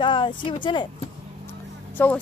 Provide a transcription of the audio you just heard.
See what's in it. So.